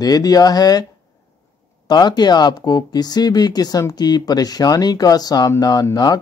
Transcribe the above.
दे दिया है ताकि आपको किसी भी किस्म की परेशानी का सामना ना।